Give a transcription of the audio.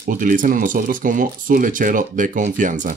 Utilicen a nosotros como su lechero de confianza.